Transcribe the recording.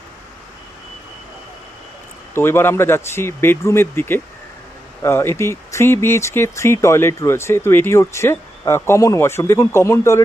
তো এবার আমরা যাচ্ছি বেডরুমের দিকে। এটি 3 BHK 3 toilet রয়েছে। তো এটি হচ্ছে কমন ওয়াশরুম। দেখুন, কমন টয়লেট।